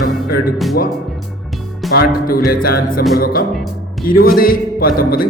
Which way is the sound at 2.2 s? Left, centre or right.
Left.